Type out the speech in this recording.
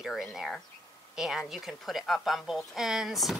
In there, and you can put it up on both ends.